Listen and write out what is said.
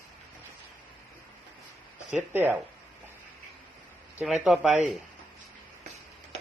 เสร็จแล้ว จั่งใดต่อไป